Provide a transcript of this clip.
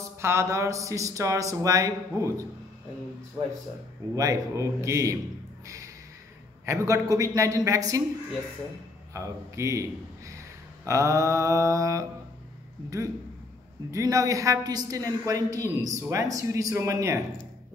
Father, sisters, wife, who? And wife, sir. Wife, okay. Yes, have you got COVID-19 vaccine? Yes, sir. Okay. Do you now you have to stay in quarantines once you reach Romania?